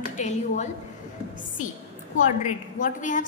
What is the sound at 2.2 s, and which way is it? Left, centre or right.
A woman's voice, left.